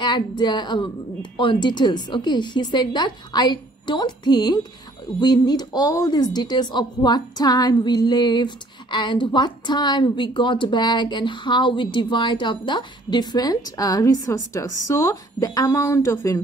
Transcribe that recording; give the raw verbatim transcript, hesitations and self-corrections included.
Add the um, on details. Okay, he said that I don't think we need all these details of what time we left and what time we got back and how we divide up the different uh, research tasks. So the amount of it.